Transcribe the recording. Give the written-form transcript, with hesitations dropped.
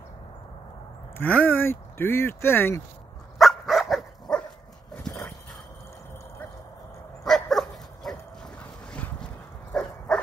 All right, do your thing.